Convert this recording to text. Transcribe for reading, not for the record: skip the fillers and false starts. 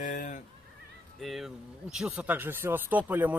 Учился также в Севастополе. Мой